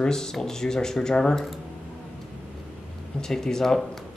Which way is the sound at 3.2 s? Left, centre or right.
Centre.